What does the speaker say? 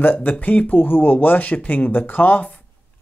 That the people who were worshipping the calf